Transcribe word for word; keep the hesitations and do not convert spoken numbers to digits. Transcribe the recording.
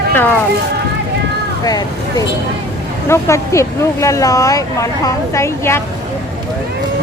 ตอง แปดสิบ นกกระจิบลูกละร้อยหมอนทองไซส์ยักษ์